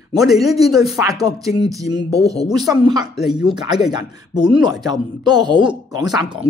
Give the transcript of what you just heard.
我哋呢啲對法國政治冇好深刻了解嘅人，本來就唔多好講三講。